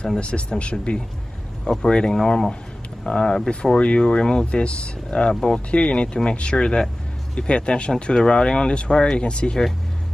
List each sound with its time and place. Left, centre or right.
0.2 s speech: left
1.6 s speech: centre
2.1 s speech: centre
3.7 s speech: left
5.3 s speech: centre
5.7 s speech: left
7.9 s speech: centre
8.3 s speech: left